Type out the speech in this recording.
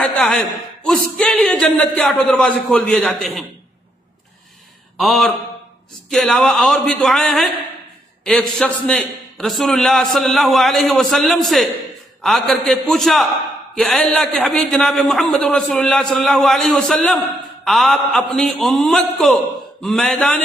रहता है उसके लिए जन्नत के आठों दरवाजे खोल दिए जाते हैं। और इसके अलावा और भी दुआएं हैं। एक शख्स ने रसूलुल्लाह सल्लल्लाहु अलैहि वसल्लम से आकर के पूछा कि ऐ अल्लाह के हबीब जनाब मोहम्मद रसूलुल्लाह सल्लल्लाहु अलैहि वसल्लम, आप अपनी उम्मत को मैदान।